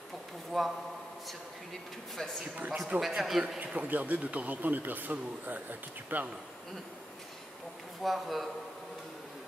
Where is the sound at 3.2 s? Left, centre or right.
Centre.